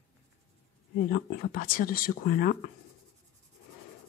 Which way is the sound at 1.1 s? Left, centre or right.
Left.